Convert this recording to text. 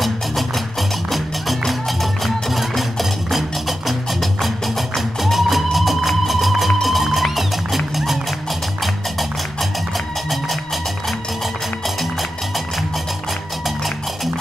(no speech)